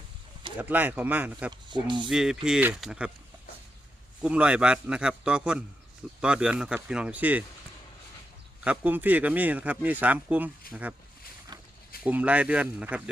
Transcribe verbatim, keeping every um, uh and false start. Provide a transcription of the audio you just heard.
Add ไลน์เข้ามานะครับ กลุ่ม VIP นะครับ กลุ่มร้อยบาทนะครับต่อคนต่อเดือนนะครับพี่น้อง FC ครับกลุ่มฟรีก็มีนะครับมี สาม กลุ่มนะครับ กลุ่มรายเดือนนะครับ